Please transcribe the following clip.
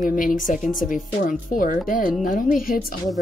The remaining seconds of a 4-on-4, Ben not only hits Oliver